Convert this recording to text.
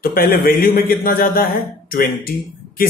तो पहले वैल्यू में कितना ज्यादा है 20।